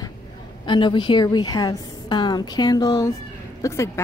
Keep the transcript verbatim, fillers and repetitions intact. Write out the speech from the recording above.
And over here we have um, candles. Looks like